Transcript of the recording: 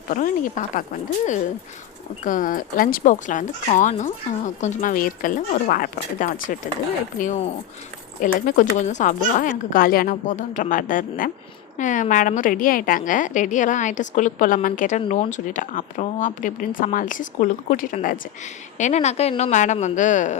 அப்புறம் இன்றைக்கி பாப்பாவுக்கு வந்து லஞ்ச் பாக்ஸில் வந்து கார்னும் கொஞ்சமாக வேர்க்கடலை ஒரு வாழைப்பழம் இதான் வச்சு விட்டது. எப்படியும் எல்லாருமே கொஞ்சம் கொஞ்சம் சாப்பிடுவா. எனக்கு காலியானால் போதுன்ற மாதிரி தான் இருந்தேன். மேடமும் ரெடி ஆகிட்டாங்க. ரெடியெல்லாம் ஆகிட்டு ஸ்கூலுக்கு போகலாமான்னு கேட்டால் நோன்னு சொல்லிட்டா. அப்புறம் அப்படி இப்படின்னு சமாளித்து ஸ்கூலுக்கு கூட்டிகிட்டு வந்தாச்சு. என்னன்னாக்கா இன்னும் மேடம் வந்து.